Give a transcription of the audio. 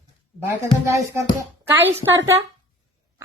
बायका पण काहीच करते. काहीच करता.